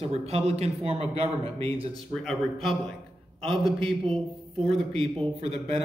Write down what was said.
A republican form of government means it's a republic of the people, for the people, for the benefit.